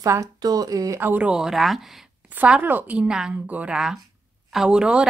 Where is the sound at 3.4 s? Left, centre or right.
Right.